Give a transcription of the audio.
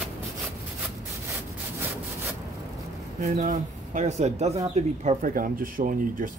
And like I said, it doesn't have to be perfect. I'm just showing you just